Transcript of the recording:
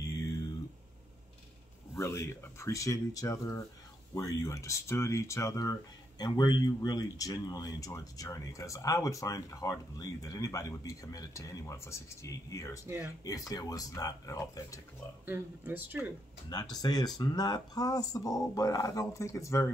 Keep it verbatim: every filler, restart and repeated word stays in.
You really appreciate each other, where you understood each other, and where you really genuinely enjoyed the journey. Because I would find it hard to believe that anybody would be committed to anyone for sixty-eight years Yeah. if there was not an authentic love. Mm, it's true. Not to say it's not possible, but I don't think it's very